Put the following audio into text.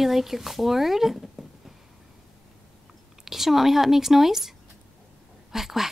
You like your cord? Can you show mommy how it makes noise? Whack, whack.